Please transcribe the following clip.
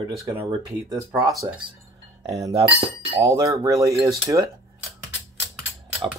We're just going to repeat this process. And that's all there really is to it. A